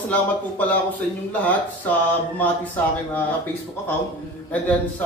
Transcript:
Salamat po pala ako sa inyong lahat sa bumati sa akin Facebook account and then sa